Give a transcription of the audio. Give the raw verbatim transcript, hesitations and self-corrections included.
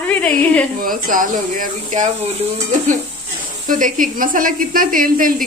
भी नहीं है। बहुत साल हो गए, अभी क्या बोलूं। तो देखिए मसाला कितना तेल तेल।